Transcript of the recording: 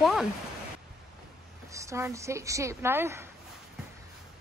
One. Starting to take shape now.